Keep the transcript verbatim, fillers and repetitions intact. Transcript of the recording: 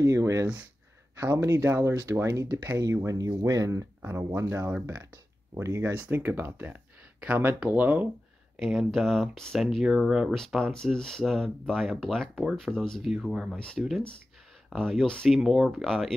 You is, how many dollars do I need to pay you when you win on a one dollar bet? What do you guys think about that? Comment below and uh, send your uh, responses uh, via Blackboard for those of you who are my students. Uh, you'll see more uh,